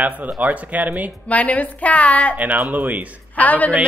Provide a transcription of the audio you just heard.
Behalf of the Arts Academy, my name is Kat. And I'm Luis. Have a great